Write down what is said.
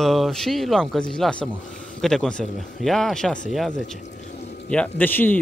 Și luam, că zici, lasă-mă, câte conserve? Ia 6, ia 10. Ia, deși